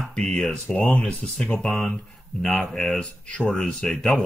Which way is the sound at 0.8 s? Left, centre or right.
Left.